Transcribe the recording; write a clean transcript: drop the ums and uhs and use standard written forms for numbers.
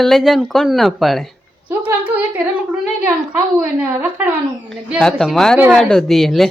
લઈ જાય ને, કોણ ના પાડે? છોકરાને કહું, એક રમકડું નહીં લેવાનું, ખાવું હોય ને રખડવાનું અને બે આ તો મારો વાડો દે લે.